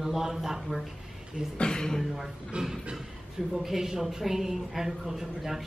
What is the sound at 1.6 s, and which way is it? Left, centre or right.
Speech, centre.